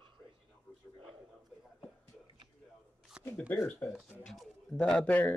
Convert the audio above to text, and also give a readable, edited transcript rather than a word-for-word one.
I think the Bears passed on him. The